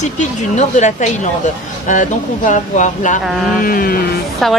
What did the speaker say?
Typique du nord de la Thaïlande. Donc on va avoir la.